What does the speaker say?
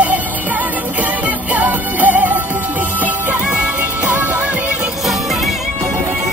나는 그게 편해. 네 시간이 가버리기 전에.